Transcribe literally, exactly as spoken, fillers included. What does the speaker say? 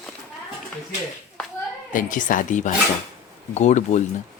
त्यांची साधी भाषा, गोड बोलणं.